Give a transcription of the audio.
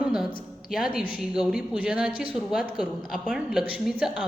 म्हणूनच या दिवशी गौरीपूजनाची सुरुवात करून आपण लक्ष्मीचं.